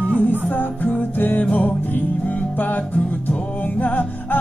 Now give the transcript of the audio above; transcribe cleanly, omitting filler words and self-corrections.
さくてもインパクトが。